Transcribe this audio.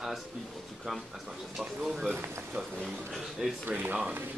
Ask people to come as much as possible, but trust me, it's really hard.